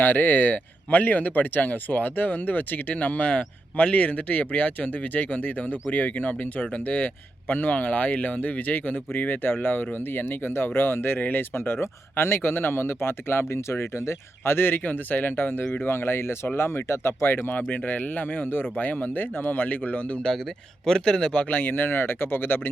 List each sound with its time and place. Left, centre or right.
0.0 s speech: left
5.4 s speech: left
11.2 s speech: left
14.8 s speech: left
15.8 s speech: left
17.7 s speech: left
20.8 s speech: centre
21.5 s speech: left